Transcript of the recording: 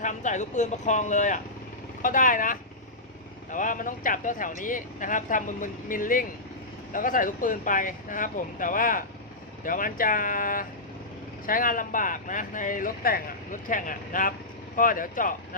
ทำใส่ลูกปืนประคองเลยอ่ะ ก็ได้นะ แต่ว่ามันต้องจับตัวแถวนี้นะครับทำบน milling แล้วก็ใส่ลูกปืนไปนะครับผมแต่ว่าเดี๋ยวมันจะ ใช้งานลำบากนะในรถแต่งอ่ะรถแข่งอ่ะนะครับ ก็เดี๋ยวเจาะนะ